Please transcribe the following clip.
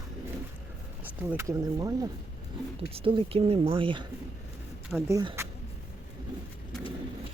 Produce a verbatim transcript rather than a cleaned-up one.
Столиків немає. Тут столиків немає. А де?